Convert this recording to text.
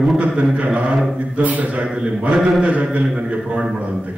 ಊಟದ ತನಕ ನಾನು ಇದ್ದಂತ ಜಾಗದಲ್ಲಿ, ಮಲಗಂತ ಜಾಗದಲ್ಲಿ ನನಗೆ ಪ್ರೊವೈಡ್ ಮಾಡೋದಂತ.